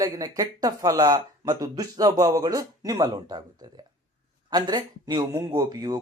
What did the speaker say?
ಕೆಟ್ಟ ಫಲ ಮತ್ತು ದುಸ್ವಭಾವಗಳು ನಿಮ್ಮಲ್ಲಿ ಉಂಟಾಗುತ್ತದೆ. ಅಂದರೆ ನೀವು ಮುಂಗೋಪಿಯು.